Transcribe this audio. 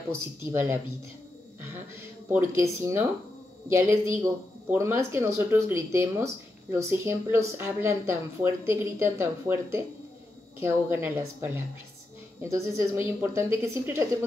Positiva la vida. Ajá. Porque si no, ya les digo, por más que nosotros gritemos, los ejemplos hablan tan fuerte, gritan tan fuerte, que ahogan a las palabras. Entonces es muy importante que siempre tratemos